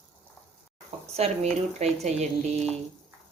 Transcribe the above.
ఒకసారి మీరు ట్రై చేయండి.